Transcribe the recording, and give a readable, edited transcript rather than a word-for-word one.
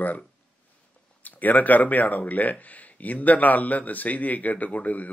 எனக்கு அருமையானவர்களே, இந்த நாளில் இந்த செய்தியை கேட்டுக்கொண்டு இருக்கிற